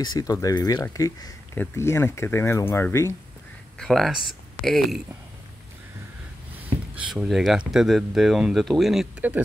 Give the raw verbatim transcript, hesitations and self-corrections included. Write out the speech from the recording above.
Requisitos de vivir aquí, que tienes que tener un R V Class A. So llegaste desde donde tú viniste, te